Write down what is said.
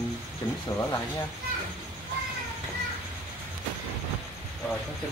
Chỉnh sửa lại nha. Rồi có.